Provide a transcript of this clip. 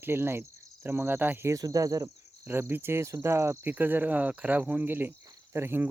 नाहीत. तर मग आता हे सुद्धा जर रब्बीचे सुद्धा पिकं जर खराब होऊन गेले तर.